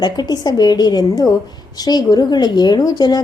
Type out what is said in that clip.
ಪ್ರಕಟಿಸಬೇಡಿರೆಂದು ಶ್ರೀ ಗುರುಗಳು ಏಳೂ ಜನ.